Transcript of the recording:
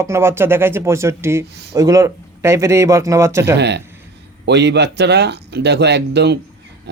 বকনা বাচ্চা দেখাইছে 65, ওইগুলোর টাইপের এই বকনা বাচ্চাটা। হ্যাঁ, ওই বাচ্চাটা দেখো একদম।